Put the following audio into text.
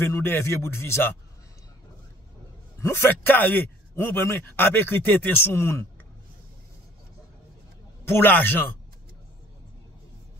Nou dèyè vye bout viza. Nou fèk kare, ou konprann mwen, ap ekri tenten sou moun. Pou lajan.